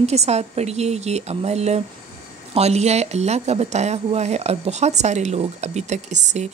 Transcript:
के साथ पढ़िए। ये अमल औलिया अल्लाह का बताया हुआ है और बहुत सारे लोग अभी तक इससे।